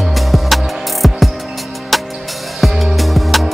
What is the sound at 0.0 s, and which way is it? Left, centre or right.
Music, centre.